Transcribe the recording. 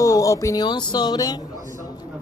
Opinión sobre.